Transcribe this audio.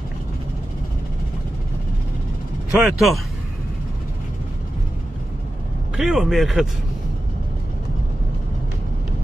To je to. Krivo mi je kad